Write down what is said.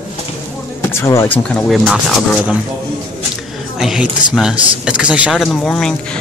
It's probably like some kind of weird math algorithm. I hate this mess. It's because I showered in the morning.